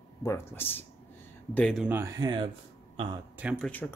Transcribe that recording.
Worthless. They do not have temperature.